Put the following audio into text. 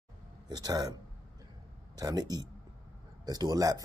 It's time. Time to eat. Let's do a lap.